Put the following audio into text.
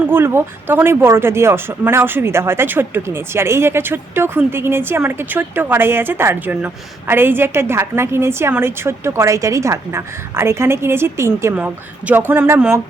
গুলবো তখন ওই বড়োটা দিয়ে মানে অসুবিধা হয়, তাই ছোট্ট কিনেছি। আর এই যে একটা ছোট্ট খুন্তি কিনেছি, আমার একটা ছোট্ট কড়াই আছে তার জন্য। আর এই যে একটা ঢাকনা কিনেছি, আমার ওই ছোট্ট কড়াইটারই ঢাকনা। আর এখানে কিনেছি 3টে মগ। যখন আমরা মগ